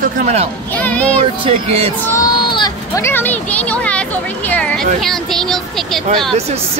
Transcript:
Still coming out. Yes. More tickets. Oh, I wonder how many Daniel has over here. Let's count Daniel's tickets up. All right, this is